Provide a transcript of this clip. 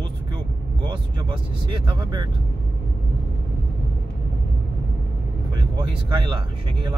Posto que eu gosto de abastecer estava aberto. Falei, vou arriscar ir lá. Cheguei lá.